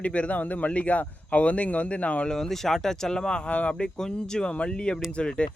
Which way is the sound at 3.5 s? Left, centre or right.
Left.